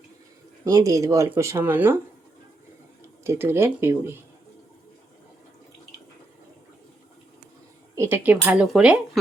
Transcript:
নিয়ে দিয়ে দেবো অল্প সামান্য তেঁতুলের পিউরি। এটাকে ভালো করে।